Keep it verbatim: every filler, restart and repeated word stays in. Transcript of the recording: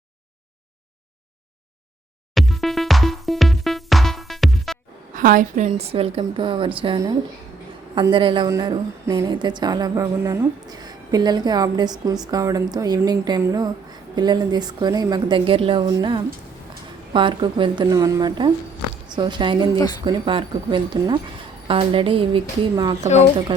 Hi friends, welcome to our channel. అందరు ఎలా ఉన్నారు? నేనైతే చాలా బాగున్నాను. పిల్లలకి half day schools కావడంతో ఈవినింగ్ టైంలో పిల్లల్ని తీసుకొని మాకు దగ్గరలో ఉన్న పార్కుకు వెళ్తున్నాం అనమాట. సో షైనింగ్ తీసుకుని పార్కుకు వెళ్తున్నా. ఆల్రెడీ విక్కీ మా అక్క వాళ్ళతో.